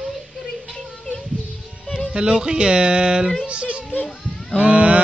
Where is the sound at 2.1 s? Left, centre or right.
Right.